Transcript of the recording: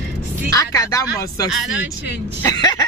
See, Akada must succeed. I don't change.